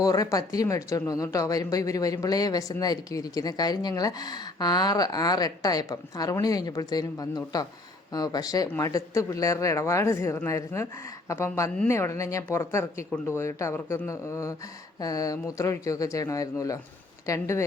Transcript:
കുറേ പത്തിരി മേടിച്ചുകൊണ്ട് വന്നു കേട്ടോ. വരുമ്പോൾ ഇവർ വരുമ്പോഴേ വിശന്നായിരിക്കും ഇരിക്കുന്നത്. കാര്യം ഞങ്ങൾ 6, 6:08 ആയപ്പം 6 മണി കഴിഞ്ഞപ്പോഴത്തേനും വന്നു കേട്ടോ. പക്ഷേ മടുത്ത് പിള്ളേരുടെ ഇടപാട് തീർന്നായിരുന്നു. അപ്പം വന്ന ഉടനെ ഞാൻ പുറത്തിറക്കി കൊണ്ടുപോയി കേട്ടോ. അവർക്കൊന്ന് മൂത്രമൊഴിക്കുകയൊക്കെ ചെയ്യണമായിരുന്നല്ലോ. രണ്ട്.